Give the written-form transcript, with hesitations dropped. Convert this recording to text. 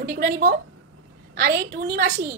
রুটি করে নিব। আর এই টুনি মাসি।